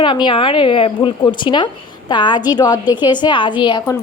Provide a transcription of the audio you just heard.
আমি আর ভুল করছি না। তা আজই রথ দেখে এসে আজই এখন।